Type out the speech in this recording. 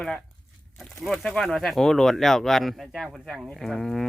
ละ รถซะก่อนว่าซั่น โอ้โหลดแล้วกัน นายจ้างคนสั่งนี่ซะก่อน